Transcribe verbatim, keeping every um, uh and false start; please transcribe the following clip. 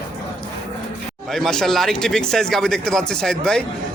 ভাই মাশাআল্লাহ, আরেকটি বিগ সাইজ গাভি দেখতে পাচ্ছি সাইদ ভাই।